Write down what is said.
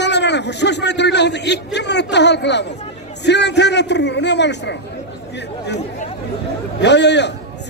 Mana shoshmay turinglar, hozir 2 minutda hal qilamiz. Sen ham terlab tur, uni ham olishtiramiz. Yo.